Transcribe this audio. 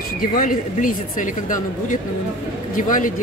Дивали близится или когда оно будет, но Дивали.